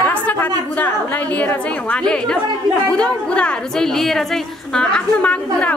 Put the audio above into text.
राष्ट्रघाती बुँदाहरूलाई लिएर चाहिँ उहाँले हैन बुँदौं बुँदाहरू चाहिँ लिएर चाहिँ आफ्नो माग पूरा।